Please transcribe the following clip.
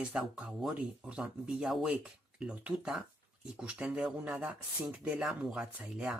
Ez daukagu hori, orduan bi hauek lotuta ikusten duguna da zinc dela mugatzailea.